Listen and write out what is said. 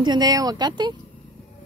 De aguacate.